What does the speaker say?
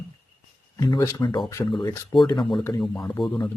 Investment ಆಪ್ಷನ್ಗಳು ಎಕ್ಸ್ಪೋರ್ಟಿನ ಮೂಲಕ ನೀವು ಮಾಡ್ಬೋದು ಅನ್ನೋದನ್ನ.